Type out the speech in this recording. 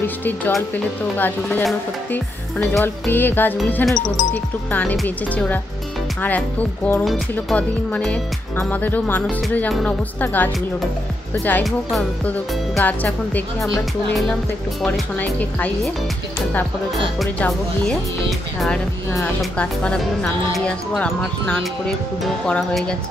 বৃষ্টির জল পেলে তো গাছগুলো যেন সত্যি, মানে জল পেয়ে গাছগুলো যেন সত্যি একটু প্রাণে বেঁচেছে ওরা। আর এত গরম ছিল কদিন, মানে আমাদেরও মানুষেরও যেমন অবস্থা গাছগুলোরও। তো যাই হোক, তো গাছ এখন দেখে আমরা চলে এলাম। তো একটু পরে সোনাইকে খাইয়ে তারপরে উপরে যাবো গিয়ে আর সব গাছপালাগুলো নামিয়ে দিয়ে আসবো। আর আমার স্নান করে পুজো করা হয়ে গেছে।